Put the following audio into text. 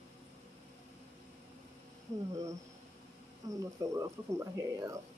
I'm looking rough. Look at my hair, y'all.